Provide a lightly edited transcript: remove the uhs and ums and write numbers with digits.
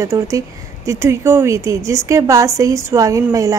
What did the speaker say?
चतुर्थी तिथि को हुई थी, जिसके बाद से ही सुहागिन महिलाएं।